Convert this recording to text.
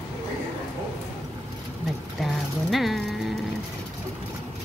Nagtago na.